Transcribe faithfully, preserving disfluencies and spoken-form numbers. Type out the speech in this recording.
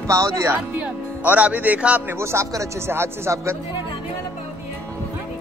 पाव दिया और अभी देखा आपने, वो साफ कर, अच्छे से हाथ से साफ कर।